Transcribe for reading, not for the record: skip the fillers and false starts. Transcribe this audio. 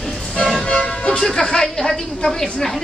قلت لك اخاي هذه من طبيعتنا حنا.